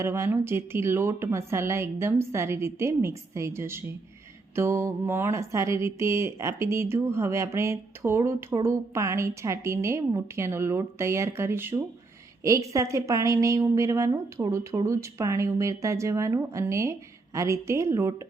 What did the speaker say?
કરવાનું, જેથી લોટ મસાલા એકદમ સારી રીતે મિક્સ થઈ જશે. તો મોણ સારી રીતે આપી દીધું. હવે આપણે થોડું થોડું પાણી છાંટીને મુઠિયાનો લોટ તૈયાર કરીશું. એકસાથે પાણી નહીં ઉમેરવાનું, થોડું થોડું જ પાણી ઉમેરતા જવાનું અને આ રીતે લોટ.